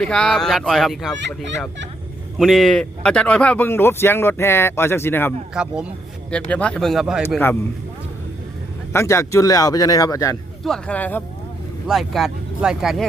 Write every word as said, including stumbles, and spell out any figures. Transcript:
ดีครับอาจารย์อ้อยครับ สวัสดีครับสวัสดีครับ มื้อนี้อาจารย์อ้อยพาเบิ่งระบบเสียงรถแห่อ้อยศักดิ์สิทธิ์นะครับ ครับผมเดี๋ยวเดี๋ยวพาไปเบิ่งครับพาไปเบิ่ง ครับ หลังจากจุนแล้วเป็นยังไงครับอาจารย์ จวดขนาดครับรายการรายการแห้ง